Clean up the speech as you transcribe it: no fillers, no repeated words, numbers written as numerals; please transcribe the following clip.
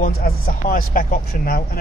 Ones, as it's a higher spec option now, and